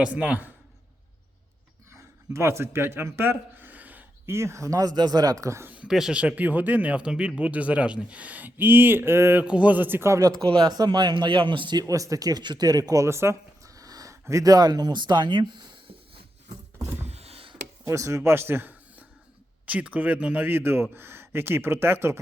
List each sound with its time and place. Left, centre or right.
0.0 s speech: centre
1.9 s a sound: right
4.4 s speech: right
5.6 s a sound: centre
5.9 s speech: centre; by 9.4 s right
9.4 s speech: centre
10.2 s speech: right
11.8 s speech: right
13.7 s a sound: right
17.8 s speech: right